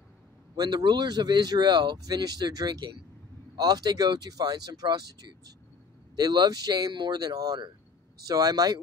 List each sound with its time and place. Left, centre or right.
0.6 s speech: right